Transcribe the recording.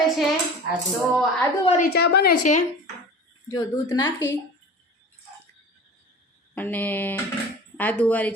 છે તો આદુવાળી ચા બને છે. જો દૂધ નાખી અને આદુવાળી.